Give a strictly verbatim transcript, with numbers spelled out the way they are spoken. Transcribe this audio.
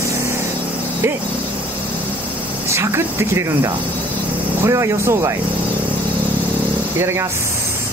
え、シャクって切れるんだ。これは予想外。いただきます。